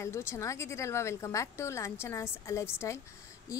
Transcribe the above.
ಎಲ್ಲರೂ ಚೆನ್ನಾಗಿದ್ದೀರಲ್ವಾ? Welcome back to Lanchana's lifestyle. ಈ